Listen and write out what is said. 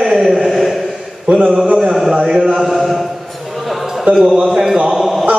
本來我今日唔嚟㗎啦，不過我聽講。